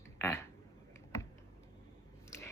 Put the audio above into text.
อ่ะ